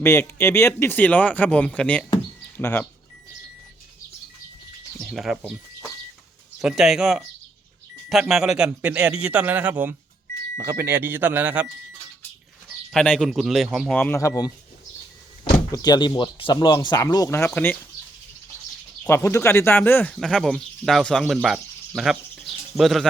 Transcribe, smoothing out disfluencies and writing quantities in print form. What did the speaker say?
เบรก ABS ดิสสี่ล้อครับผมคันนี้ นะครับ นี่นะครับผม สนใจก็ ทักมาก็แล้วกันเป็นแอร์ดิจิตอลแล้วนะครับผม นะครับเป็นแอร์ดิจิตอลแล้วนะครับ ภายในกุ่นๆเลยหอมๆนะครับผม กุญแจรีโมทสำรอง3ลูกนะครับคันนี้ ขอบคุณทุกการติดตามเด้อนะครับผมดาวน์20,000 บาทนะครับ เบอร์โทรศัพท์